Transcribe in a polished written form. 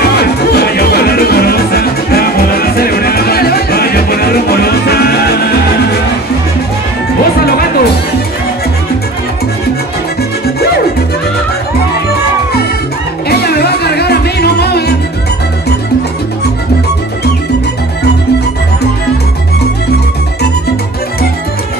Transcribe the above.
Vaya por la rumorosa, la boda la celebraba, vaya por la rumorosa. ¡Gózalo, gato! Ella me va a cargar a mí, no mames.